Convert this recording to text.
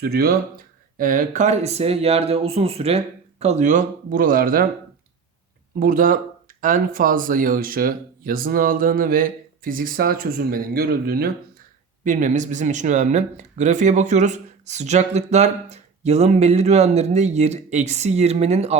Sürüyor. Kar ise yerde uzun süre kalıyor buralarda. Burada en fazla yağışı yazın aldığını ve fiziksel çözülmenin görüldüğünü bilmemiz bizim için önemli. Grafiğe bakıyoruz. Sıcaklıklar yılın belli dönemlerinde -20'nin